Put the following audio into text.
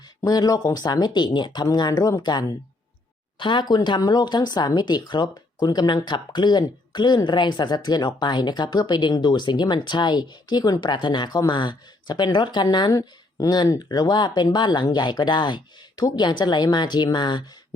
เมื่อโลกของสามมิติเนี่ยทำงานร่วมกัน ถ้าคุณทำโลกทั้งสามมิติครบ คุณกำลังขับเคลื่อนคลื่นแรงสั่นสะเทือนออกไปนะคะเพื่อไปดึงดูดสิ่งที่มันใช่ที่คุณปรารถนาเข้ามา จะเป็นรถคันนั้น เงินหรือว่าเป็นบ้านหลังใหญ่ก็ได้ ทุกอย่างจะไหลมาเทมา